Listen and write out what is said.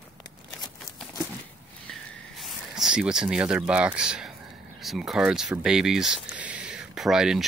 Let's see what's in the other box. Some cards for babies. Pride and